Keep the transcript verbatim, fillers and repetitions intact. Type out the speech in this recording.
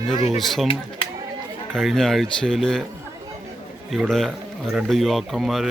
കഴിഞ്ഞ ദിവസം, കഴിഞ്ഞ ആഴ്ചയിൽ ഇവിടെ രണ്ട് യുവാക്കന്മാർ.